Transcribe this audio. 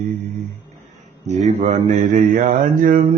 জীবনের আজব।